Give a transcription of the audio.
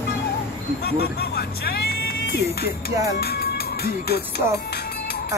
The good. Take it, girl. The good stuff.